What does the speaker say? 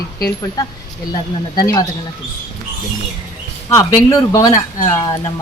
ಕೇಳ್ಕೊಳ್ತಾ ಎಲ್ಲರೂ ನನ್ನ ಧನ್ಯವಾದಗಳನ್ನ ತಿಳಿಸ್ತೀನಿ. ಬೆಂಗಳೂರು ಭವನ ನಮ್ಮ.